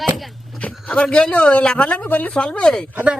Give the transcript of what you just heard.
আবার গেল, লাফালাফি করলে চলবে? ফাদার।